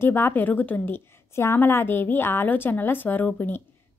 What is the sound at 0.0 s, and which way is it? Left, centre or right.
A woman's voice, left.